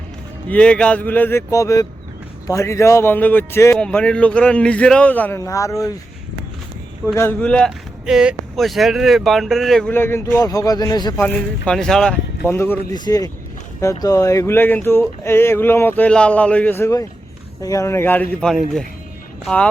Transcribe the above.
ইয়ে গাছগুলো যে কবে পানি দেওয়া বন্ধ করছে কোম্পানির লোকেরা নিজেরাও জানে না। আর ওই ওই গাছগুলা ওই সাইডের বাউন্ডারির এগুলো কিন্তু অল্প কদিন এসে পানি পানি ছাড়া বন্ধ করে দিছে। তো এগুলো কিন্তু এগুলোর মতো লাল লাল হয়ে গেছে কই, এই কারণে গাড়ি দিয়ে পানি দেয়।